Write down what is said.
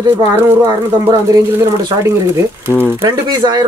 இப்போ 600 ரூபா 650 ரூபா அந்த ரேஞ்சிலேருந்து நம்மகிட்ட ஸ்டார்டிங் இருக்குது. ரெண்டு பீஸ் 1000.